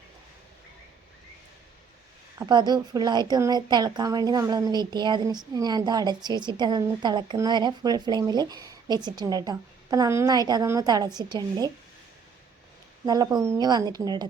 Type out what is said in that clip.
അപ്പോൾ അത് ഫുള്ളായിട്ടൊന്ന് തിളക്കാൻ വേണ്ടി നമ്മളൊന്ന് വെയിറ്റ് ചെയ്യുക. അതിന് ഞാനത് അടച്ച് വെച്ചിട്ട് അതൊന്ന് തിളക്കുന്ന വരെ ഫുൾ ഫ്ലെയിമിൽ വെച്ചിട്ടുണ്ട് കേട്ടോ. അപ്പോൾ നന്നായിട്ട് അതൊന്ന് തിളച്ചിട്ടുണ്ട്, നല്ല പൊങ്ങി വന്നിട്ടുണ്ട് കേട്ടോ.